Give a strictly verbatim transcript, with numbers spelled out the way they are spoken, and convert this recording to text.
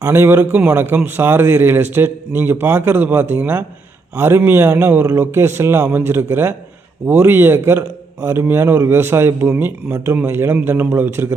அனைவருக்கும் வணக்கம். சாரதி real estate. நீங்கள் பார்க்குறது பார்த்தீங்கன்னா அருமையான ஒரு லொக்கேஷனில் அமைஞ்சிருக்கிற ஒரு ஏக்கர் அருமையான ஒரு விவசாய பூமி மற்றும் இளம் தென்னம்பிள்ளை வச்சுருக்கிற.